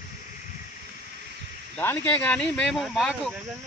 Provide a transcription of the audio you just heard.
దానికే కానీ మేము మాకు.